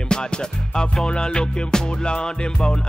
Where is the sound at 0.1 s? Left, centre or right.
Left.